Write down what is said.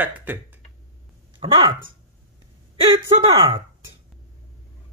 A bat! It's a bat!